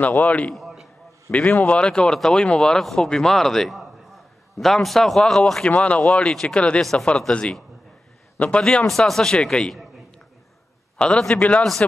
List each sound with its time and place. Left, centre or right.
0.0 s a man's voice: left
0.6 s a sound: centre
1.3 s a man's voice: left; by 5.4 s centre
5.7 s a man's voice: left
6.8 s speech: centre
8.8 s a man's voice: centre